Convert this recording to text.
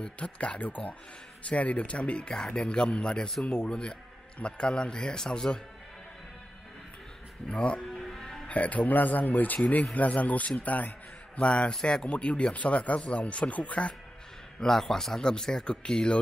Tất cả đều có. Xe thì được trang bị cả đèn gầm và đèn sương mù luôn rồi ạ. Mặt ca lăng thế hệ sao rơi. Đó. Hệ thống la răng 19 inch, la răng Gosintai. Và xe có một ưu điểm so với các dòng phân khúc khác là khoảng sáng gầm xe cực kỳ lớn.